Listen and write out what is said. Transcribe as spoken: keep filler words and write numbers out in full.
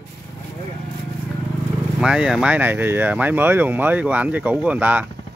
Máy máy này thì máy mới luôn, mới của ảnh chứ cũ của người ta.